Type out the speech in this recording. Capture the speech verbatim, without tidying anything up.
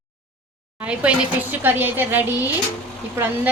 అయిపోయింది fish curry అయితే ready. ఇప్పుడు అందరు.